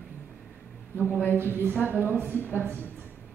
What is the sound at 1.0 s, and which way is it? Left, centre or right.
Speech, left.